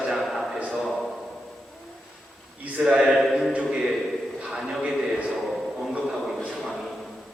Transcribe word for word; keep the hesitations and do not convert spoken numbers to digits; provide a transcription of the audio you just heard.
앞에서 이스라엘 민족의 반역에 대해서 언급하고 있는 상황이.